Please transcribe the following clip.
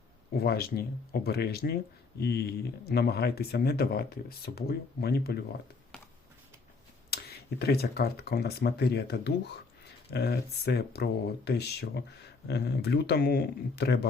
Уважні, обережні і намагайтеся не давати собою маніпулювати. І третя картка у нас "Матерія та дух". Це про те, що в лютому треба.